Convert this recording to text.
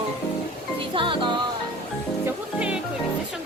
그래서 이상하다. 이제 호텔 그 리셉션.